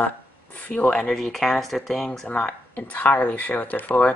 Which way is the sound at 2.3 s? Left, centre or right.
Left.